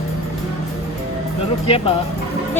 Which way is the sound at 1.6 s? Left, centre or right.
Centre.